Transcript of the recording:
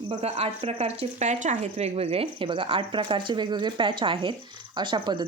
बघा, 8 प्रकारचे पॅच आहेत वेगवेगळे. हे बघा, 8 प्रकारचे वेगवेगळे पॅच आहेत अशा पद्धतीने.